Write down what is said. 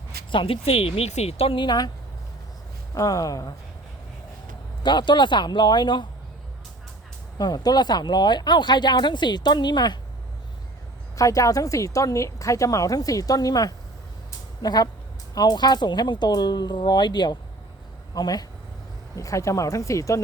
34มีอีก4ต้นนี้นะ ก็ต้นละ300เนาะ ต้นละ300เอ้าใครจะเอาทั้ง4ต้นนี้มา ใครจะเอาทั้ง4ต้นนี้ใครจะเหมาทั้ง4ต้นนี้มานะครับเอาค่าส่งให้บางโต100เดียว เอาไหม ใครจะเหมาทั้ง4ต้น